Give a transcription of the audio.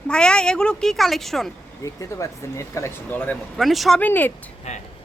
ভাইয়া, এগুলো কি কালেকশন? দেখতে তো পাচ্ছেন, নেট কালেকশন ডলারের মধ্যে। মানে সবই নেট? হ্যাঁ।